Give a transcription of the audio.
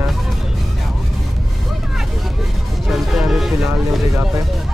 चलते हैं अभी फ़िलहाल न्यू दीघा पे।